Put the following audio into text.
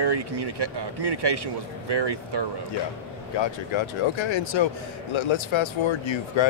Communication was very thorough. Yeah, gotcha. Okay, and so let's fast forward. You've